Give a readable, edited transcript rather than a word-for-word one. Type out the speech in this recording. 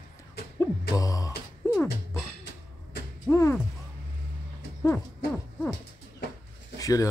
اوبا اوبا. شيل.